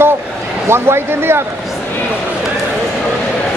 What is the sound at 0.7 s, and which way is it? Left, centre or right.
Speech, right.